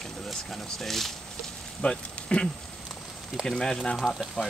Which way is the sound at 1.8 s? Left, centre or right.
Centre.